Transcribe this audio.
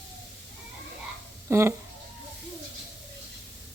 হ্যাঁ।